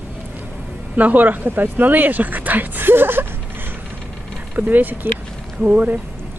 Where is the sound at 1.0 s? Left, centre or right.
Right.